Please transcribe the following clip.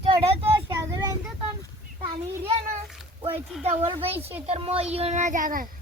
ચડે તો શાગવેન તો તાની રહ્યા ને ઓયથી ધવલભાઈ ખેતરમાં ઈયો ના જાતા.